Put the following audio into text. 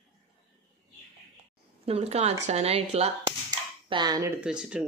നമ്മൾ കാച്ചാനായിട്ടുള്ള പാൻ എടുത്ത് വെച്ചിട്ടുണ്ട്.